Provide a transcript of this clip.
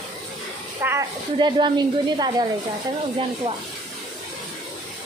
Sudah 2 minggu ni tak ada lagi. Tengok hujan kuat.